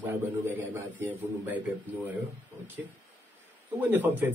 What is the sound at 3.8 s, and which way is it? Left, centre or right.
Speech, right.